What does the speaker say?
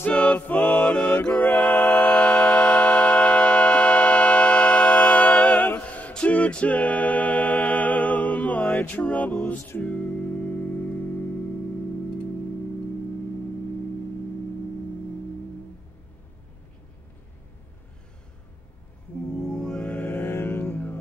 A photograph to tell my troubles to. When